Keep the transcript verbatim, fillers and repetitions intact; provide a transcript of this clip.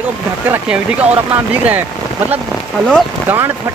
ढक कर रखे हैं, ठीक है, और अपना हम भीग रहे हैं, मतलब हेलो गांड फट।